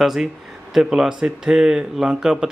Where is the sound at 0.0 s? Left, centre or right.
Centre.